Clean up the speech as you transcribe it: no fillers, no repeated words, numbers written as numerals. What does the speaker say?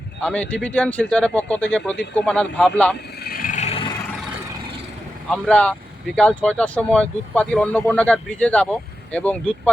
আমি টিভি10 শিলচরের পক্ষ থেকে প্রদীপ কুমার নাথ ভাবলাম আমরা বিকাল 6টার সময় দুধপাতিল অন্নপূর্ণাঘাট ব্রিজে যাব এবং।